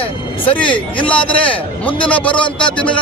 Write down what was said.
ಸರಿ, ಇಲ್ಲಾದ್ರೆ ಮುಂದಿನ ಬರುವಂತ ದಿನಗಳ.